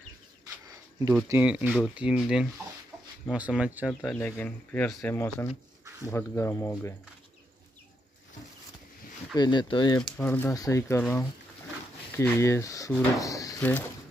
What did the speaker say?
2-3 दिन मौसम अच्छा था, लेकिन फिर से मौसम बहुत गर्म हो गया। पहले तो ये पर्दा सही कर रहा हूँ कि ये सूरज से।